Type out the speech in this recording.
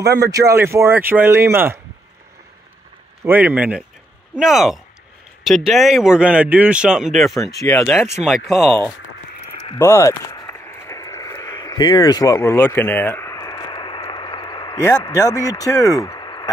November Charlie 4 X-Ray Lima. Wait a minute. No. Today we're going to do something different. Yeah, that's my call. But here's what we're looking at. Yep, W2.